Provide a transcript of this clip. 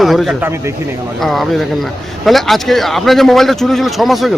ধরেছে? আমি দেখিনি এখনো। আপনি দেখেন না। তাহলে আজকে আপনার যে মোবাইলটা চুরি হয়েছিল 6 মাস হয়ে গেল।